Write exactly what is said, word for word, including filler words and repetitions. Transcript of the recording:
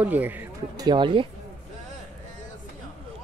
Porque olha.